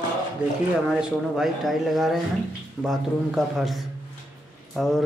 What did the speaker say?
देखिए हमारे सोनू भाई टाइल लगा रहे हैं बाथरूम का फर्श। और।